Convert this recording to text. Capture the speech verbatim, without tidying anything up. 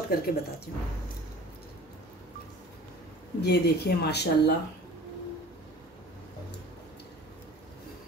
करके बताती हूँ। ये देखिए माशाल्लाह।